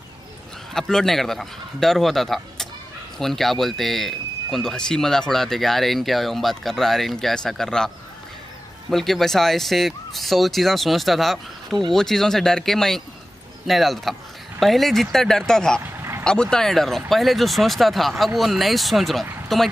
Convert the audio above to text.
Upload नहीं करता था, डर होता था कौन क्या बोलते, कौन तो हंसी मजाक उड़ाते कि अरे इनके हम बात कर रहा, अरे इनके ऐसा कर रहा, बल्कि वैसा ऐसे 100 चीज़ें सोचता था। तो वो चीज़ों से डर के मैं नहीं डालता था। पहले जितना डरता था अब उतना नहीं डर रहा हूँ। पहले जो सोचता था अब वो नहीं सोच रहा हूँ। तो मैं।